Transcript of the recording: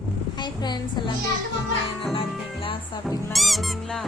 Hi friends, எல்லாம் எப்படி இருக்கீங்க? நல்லா இருக்கீங்களா? சாப்பிட்டீங்களா? இங்கே பார்த்தீங்களா?